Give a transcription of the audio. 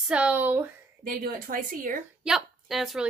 So they do it twice a year. Yep, that's really